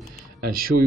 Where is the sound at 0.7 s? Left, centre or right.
Right.